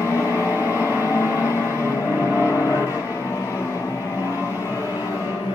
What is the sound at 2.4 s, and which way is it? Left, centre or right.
Vehicle, left.